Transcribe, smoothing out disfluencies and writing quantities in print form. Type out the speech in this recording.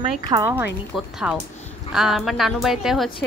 খাওয়া হয়নি কোথাও। আর আমার নানু বাড়িতে হচ্ছে।